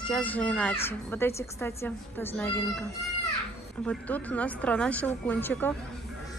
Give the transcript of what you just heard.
Сейчас же иначе. Вот эти, кстати, тоже новинка. Вот тут у нас страна щелкунчиков.